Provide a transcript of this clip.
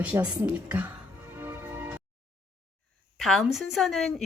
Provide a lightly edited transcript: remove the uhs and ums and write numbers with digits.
것이었습니까? 다음 순서는.